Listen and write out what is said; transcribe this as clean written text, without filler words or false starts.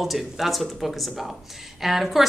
Do. That's what the book is about. And of course,